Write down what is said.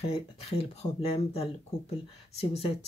créer le problème dans le couple. Si vous êtes.